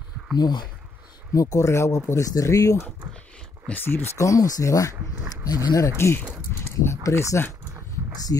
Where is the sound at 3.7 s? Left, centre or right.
Centre.